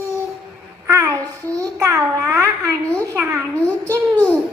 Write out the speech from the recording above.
आळशी कावळा आणि शहाणी चिमणी.